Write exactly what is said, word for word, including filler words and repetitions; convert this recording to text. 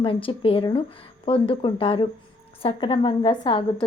మంచి పేరును పొందుకుంటారు. సక్రమంగా సాగుతుంది.